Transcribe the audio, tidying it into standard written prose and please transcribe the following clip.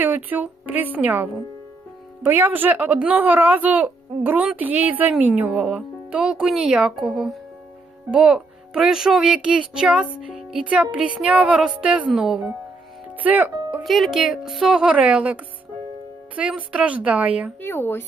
Оцю плісняву. Бо я вже одного разу ґрунт їй замінювала. Толку ніякого. Бо пройшов якийсь час, і ця пліснява росте знову. Це тільки Сого Релекс цим страждає. І ось.